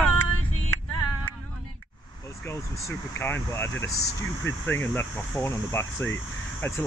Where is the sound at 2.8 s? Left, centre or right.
Centre.